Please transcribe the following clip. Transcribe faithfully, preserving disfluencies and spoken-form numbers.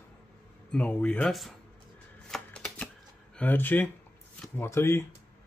Now we have Energy, Watery,